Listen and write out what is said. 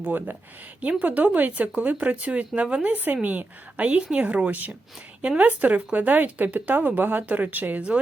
Їм подобається, коли працюють не вони самі, а їхні гроші. Інвестори вкладають капітал у багато речей.